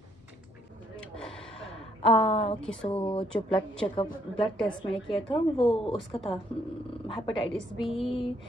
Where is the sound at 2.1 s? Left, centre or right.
Left.